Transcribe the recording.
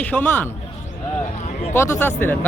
সমান কত চাচ্ছিলেন?